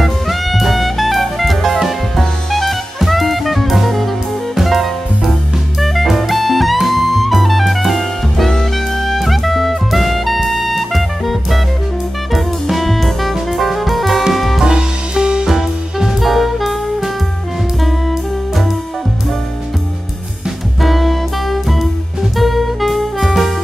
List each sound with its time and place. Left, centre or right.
0.0 s music: centre
2.1 s jazz: centre
4.6 s music: centre
14.6 s music: right
15.4 s music: centre
16.2 s jazz: centre
20.8 s music: centre
22.4 s saxophone: centre